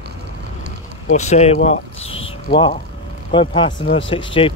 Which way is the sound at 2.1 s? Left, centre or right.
Centre.